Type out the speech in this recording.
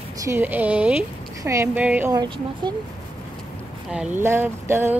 To a cranberry orange muffin. I love those.